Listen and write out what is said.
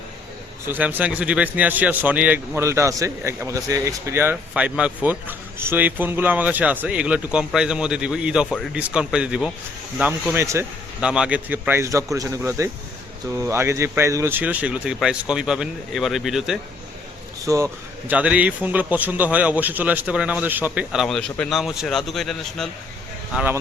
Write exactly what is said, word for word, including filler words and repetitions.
So Samsung কিছু device নিয়ে আসছি, আর সনির এক মডেলটা আছে এক- আমার কাছে Xperia five mark four. So এই ফোনগুলো আমার কাছে আছে, এগুলো একটু কম প্রাইসের মধ্যে দিব, ঈদ অফার ডিসকাউন্ট প্রাইসে দিব। দাম কমেছে, দাম আগের থেকে প্রাইস ড্রপ করেছেন এগুলোতে। তো আগে যে প্রাইসগুলো ছিল সেগুলো থেকে প্রাইস কমই পাবেন এবারের ভিডিওতে। সো যাদের এই ফোনগুলো পছন্দ হয়, অবশ্যই চলে আসতে পারেন আমাদের শপে। আর আমাদের শপের নাম হচ্ছে রাদুকা ইন্টারন্যাশনাল। আর আমাদের।